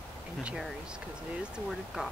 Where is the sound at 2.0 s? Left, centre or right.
Centre.